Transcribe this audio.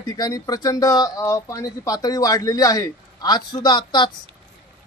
ठिकाणी प्रचंड पाण्याची पातळी वाढलेली आहे. आज सुद्धा आत्ताच.